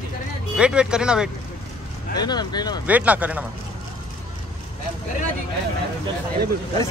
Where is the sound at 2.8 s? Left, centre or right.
Centre.